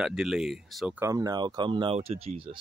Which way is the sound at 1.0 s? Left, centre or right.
Centre.